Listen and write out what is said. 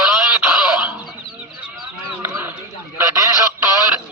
100, বেটিন 70।